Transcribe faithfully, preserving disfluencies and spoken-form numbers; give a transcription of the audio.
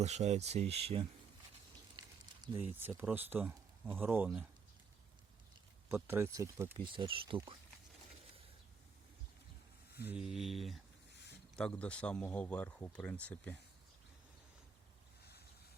Лишається іще, дивіться, просто грони по тридцять, по п'ятдесят штук. І так до самого верху, в принципі.